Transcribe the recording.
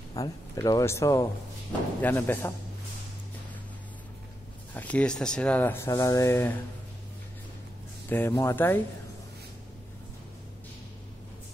¿Vale? Pero esto ya han empezado. Aquí esta será la sala de Muay Thai.